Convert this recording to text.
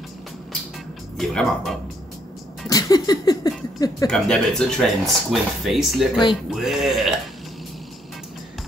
Il est vraiment bon. Comme d'habitude, je fais une squint face, là, comme ouais.